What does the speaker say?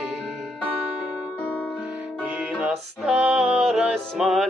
И на старость.